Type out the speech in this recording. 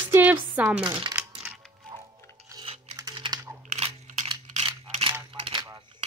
Day of summer.